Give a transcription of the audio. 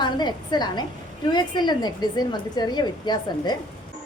കാണുന്നത് എക്സൽ ആണ്. 2XL neck design വന്നിട്ട് ചെറിയ വ്യത്യാസമുണ്ട്.